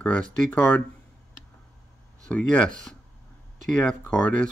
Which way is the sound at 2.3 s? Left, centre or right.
Centre.